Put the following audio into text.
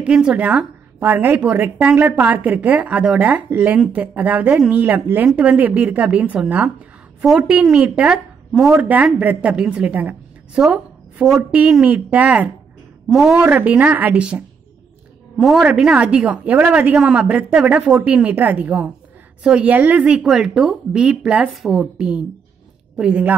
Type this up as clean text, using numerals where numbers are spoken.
இருக்குன்னு சொன்னா பாருங்க, இப்போ ஒரு ரெக்டாங்குலர் பார்க் இருக்கு, அதோட லென்த் அதாவது நீளம், லென்த் வந்து எப்படி இருக்கு அப்படின்னு சொன்னா 14 metre more than breadth அப்படின்னு சொல்லிட்டாங்க. ஸோ 14 மீட்டர் மோர் அப்படின்னா அடிஷன், மோர் அப்படின்னா அதிகம். எவ்வளவு அதிகமாமா? பிரெத்தை விட 14 மீட்டர் அதிகம். So L is equal to B plus 14. புரியுதுங்களா?